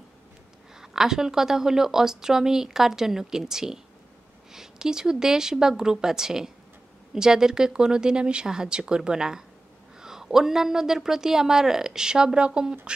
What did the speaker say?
আসল কথা হলো, অস্ত্র আমি কার জন্য কিনছি? কিছু দেশ বা গ্রুপ আছে যাদেরকে কোনোদিন আমি সাহায্য করব না। অন্যান্যদের প্রতি আমার সব রকম।